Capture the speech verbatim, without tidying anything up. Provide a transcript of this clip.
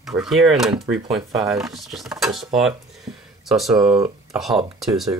over here, and then three point five is just a full slot. It's also a hub too, so you